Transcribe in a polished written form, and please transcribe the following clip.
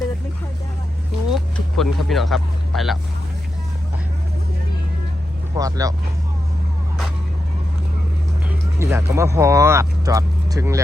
ทุกทุกคนครับพี่น้องครับ ไปแล้วไป ฮอดแล้ว อีหลาก็มาฮอดจอดถึงแล้ว